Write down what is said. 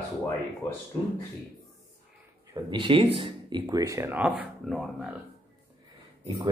Y equals to 3. So this is equation of normal.